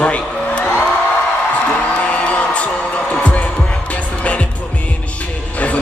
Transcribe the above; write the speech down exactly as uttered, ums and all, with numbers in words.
Right. It's been me and Young Tune off the rip. That's the man that put me in the shit. If a